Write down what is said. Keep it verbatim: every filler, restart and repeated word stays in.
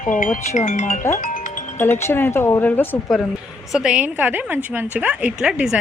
పోవచ్చు అనమాట. కలెక్షన్ అయితే ఓవరాల్గా సూపర్ ఉంది. సో దేనికి అదే మంచి మంచిగా ఇట్లా డిజైన్.